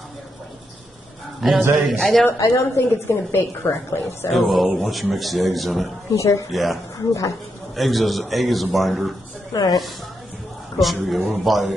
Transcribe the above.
Needs eggs. I don't think it's going to bake correctly. So. It will once you mix the eggs in it. You sure? Yeah. Okay. Egg is a binder. All right. Cool. Sure, you will buy.